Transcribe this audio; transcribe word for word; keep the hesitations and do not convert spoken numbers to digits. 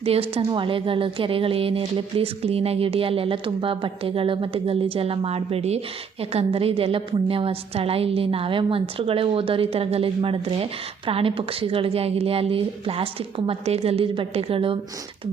ದೇವಸ್ಥಾನ ಹೊಳೆಗಳು, ಕೆರೆಗಳು ಏನೇ ಇರಲಿ ಪ್ಲೀಸ್ ಕ್ಲೀನಾಗಿ ಇಡಿ. ಅಲ್ಲೆಲ್ಲ ತುಂಬ ಬಟ್ಟೆಗಳು ಮತ್ತು ಗಲೀಜೆಲ್ಲ ಮಾಡಬೇಡಿ. ಯಾಕಂದರೆ ಇದೆಲ್ಲ ಪುಣ್ಯವಾದ ಸ್ಥಳ. ಇಲ್ಲಿ ನಾವೇ ಮನುಷ್ರುಗಳೇ ಹೋದವ್ರು ಈ ಥರ ಗಲೀಜು ಮಾಡಿದ್ರೆ ಪ್ರಾಣಿ ಪಕ್ಷಿಗಳಿಗೆ ಆಗಲಿ, ಅಲ್ಲಿ ಪ್ಲಾಸ್ಟಿಕ್ಕು ಮತ್ತು ಗಲೀಜು ಬಟ್ಟೆಗಳು. ತುಂಬ.